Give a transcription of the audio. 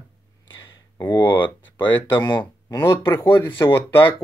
Вот, поэтому, ну вот приходится вот так.